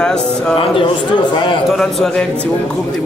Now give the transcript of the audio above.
Dass da dann so eine Reaktion kommt.